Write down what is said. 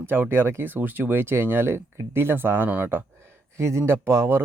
ചവിട്ടി ഇറക്കി സൂക്ഷിച്ച് ഉപയോഗിച്ച് കഴിഞ്ഞാൽ കിട്ടില്ല സാധനമാണ് കേട്ടോ. ഇതിന്റെ പവർ.